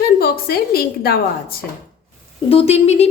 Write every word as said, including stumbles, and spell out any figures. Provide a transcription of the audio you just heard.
বক্সে লিংক দেওয়া আছে। দু তিন মিনিট।